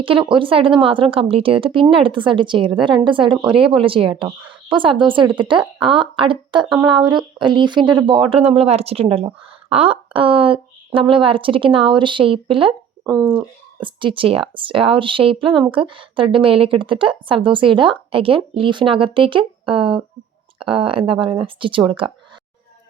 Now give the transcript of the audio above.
ഒരിക്കലും ഒരു സൈഡിൽ നിന്ന് മാത്രം കംപ്ലീറ്റ് ചെയ്തിട്ട് പിന്നെ അടുത്ത സൈഡ് ചെയ്യരുത്. രണ്ട് സൈഡും ഒരേപോലെ ചെയ്യാം കേട്ടോ. അപ്പോൾ സർദോസി എടുത്തിട്ട് ആ അടുത്ത നമ്മൾ ആ ഒരു ലീഫിന്റെ ഒരു ബോർഡർ നമ്മൾ വരച്ചിട്ടുണ്ടല്ലോ, ആ നമ്മൾ വരച്ചിരിക്കുന്ന ആ ഒരു ഷേപ്പിൽ സ്റ്റിച്ച് ചെയ്യുക. ആ ഒരു ഷേപ്പിൽ നമുക്ക് ത്രെഡ് മേലേക്ക് എടുത്തിട്ട് സർദോസി ഇടുക. അഗൈൻ ലീഫിനകത്തേക്ക് എന്താ പറയുന്നത്, സ്റ്റിച്ച് കൊടുക്കുക.